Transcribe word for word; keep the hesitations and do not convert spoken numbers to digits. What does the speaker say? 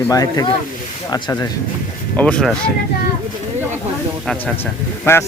বাইরে থেকে। আচ্ছা আচ্ছা, অবসর আসছে। আচ্ছা আচ্ছা ভাই।